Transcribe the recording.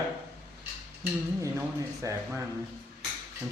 ไอ้โน้ตเนี่ยแสบมากนะ